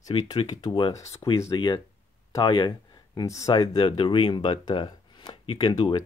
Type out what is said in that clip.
It's a bit tricky to squeeze the tire inside the rim, but you can do it.